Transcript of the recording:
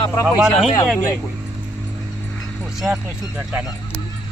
આપણા પૈસા આલતા નહીં બે બે. કોઈ. હોશિયાર તો સુધરતા નહીં.